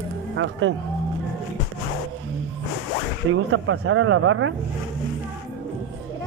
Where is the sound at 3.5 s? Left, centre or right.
Right.